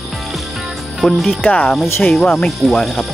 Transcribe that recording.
คนที่กล้าไม่ใช่ว่าไม่กลัวนะครับ